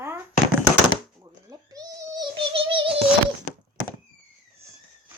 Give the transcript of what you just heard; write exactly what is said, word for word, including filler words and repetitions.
몰래 삐비비비.